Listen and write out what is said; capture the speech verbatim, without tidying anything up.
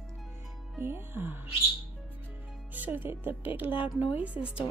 Yeah. So that the big loud noises don't